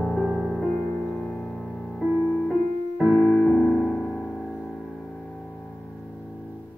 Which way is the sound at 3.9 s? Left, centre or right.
Left.